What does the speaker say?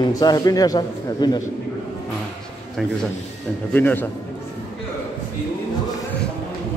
Sir, Happy New Year, sir. Happy New Year. Thank you, sir. Happy New Year, sir.